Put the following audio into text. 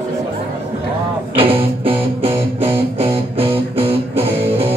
(no speech)